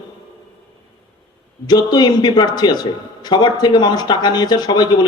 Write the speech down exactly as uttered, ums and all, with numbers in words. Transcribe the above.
যত এমপি প্রার্থী আছে সবার থেকে মানুষ টাকা নিয়েছে, আর সবাইকে বলে।